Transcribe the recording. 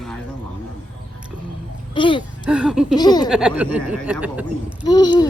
ไงทั้งหลัง ไม่แห่อะไรนะบอกวิ่ง